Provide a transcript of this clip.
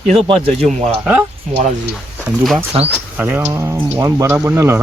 એ તો પાંચ જજો મોડા. હા? મોડા જજો. સંજુબા, હા, અરે મોન બરાબર ને લડા.